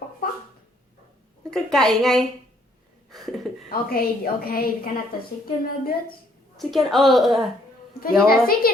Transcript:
นั่นก็ไก่ไง Okay, vi kan äta chicken nuggets. Chicken เออเออ เดี๋ยว Chicken.